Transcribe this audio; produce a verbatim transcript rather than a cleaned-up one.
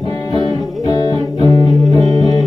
(no speech)